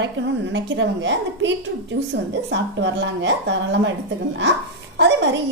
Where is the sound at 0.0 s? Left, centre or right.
Right.